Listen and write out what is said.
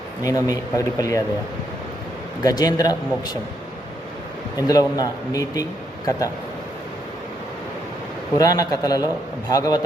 నేను మీ పగిడిపల్లి యాదయ్య. గజేంద్ర మోక్షం, ఇందులో ఉన్న నీతి కథ. పురాణ కథలలో భాగవత.